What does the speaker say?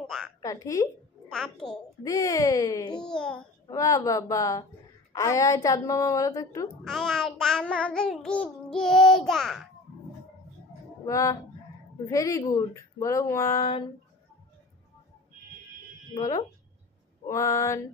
কাঠি দে। বাহ বাহ বাহ। আয় আয় চাঁদ মামা বলো তো একটু। বাহ, ভেরি গুড। বলো ওয়ান, বলো ওয়ান।